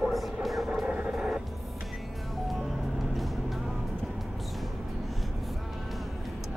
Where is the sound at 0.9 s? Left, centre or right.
Right.